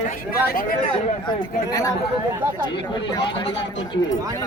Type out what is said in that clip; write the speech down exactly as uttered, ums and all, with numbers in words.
एकोणीस आठ हजार पंचवीस.